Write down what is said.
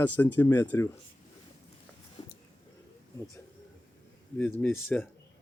Сантиметрів. От, від місця.